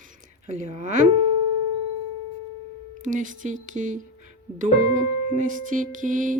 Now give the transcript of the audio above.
Ля нестійкий, до нестійкий.